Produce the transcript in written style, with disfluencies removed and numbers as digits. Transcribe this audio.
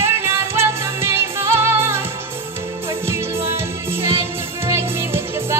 You're not welcome anymore. Weren't you the one who tried to break me with goodbye?